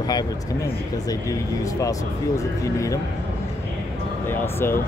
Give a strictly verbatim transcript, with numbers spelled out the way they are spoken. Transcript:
Hybrids come in, because they do use fossil fuels if you need them. They also